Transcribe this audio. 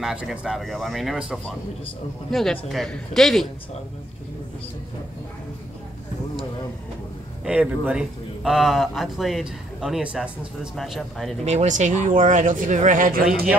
Match against Abigail. I mean, it was still fun. Okay. Okay. Davey. Hey everybody. I played Oni Assassins for this matchup. I didn't. You may want to say who you are. I don't think we've ever had you on camera.